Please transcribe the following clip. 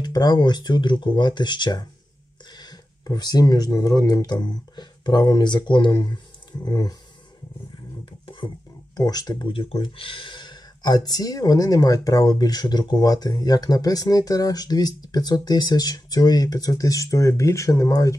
Право ось цю друкувати ще. По всім міжнародним там правам і законам, ну, пошти будь-якої. А ці вони не мають права більше друкувати. Як написаний тираж 200, 500 тисяч, цієї 500 тисяч, тої більше не мають.